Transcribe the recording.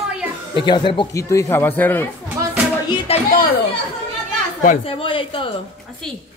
Es que va a ser poquito, hija, va a ser... Con cebollita y todo. ¿Cuál? Con cebolla y todo. Así.